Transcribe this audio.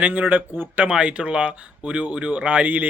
ജനങ്ങളുടെ കൂട്ടമായിട്ടുള്ള ഒരു റാലിയിലേക്ക്.